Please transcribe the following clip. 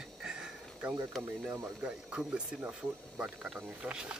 Kaunga kama inama guy, kumbe sina food but katanitosha.